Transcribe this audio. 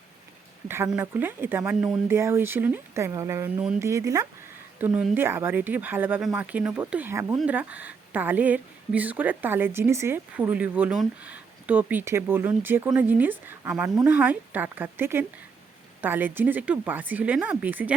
ঢাকনা খুলে এতে আমার নুন দেওয়া হয়েছিল না, তাই ভাবলাম নুন দিয়ে দিলাম। তো নুন দিয়ে আবার এটিকে ভালোভাবে মাখিয়ে নেবো। তো হ্যাঁ বন্ধুরা, তালের বিশেষ করে তালের জিনিসে ফুরুলি বলুন তো পিঠে বলুন, যে কোনো জিনিস আমার মনে হয় টাটকার থেকে তালের জিনিস একটু বাসি হলে না বেশি যেন।